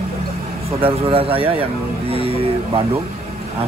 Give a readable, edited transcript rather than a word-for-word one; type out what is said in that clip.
Saudara-saudara saya yang di Bandung.